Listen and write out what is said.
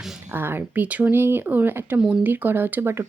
আর পিছনেই ওর একটা মন্দির করা হচ্ছে, বাট।